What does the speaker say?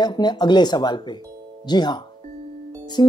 अपने अगले सवाल पे। जी हाँ,